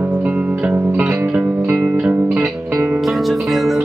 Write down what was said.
Can't you feel the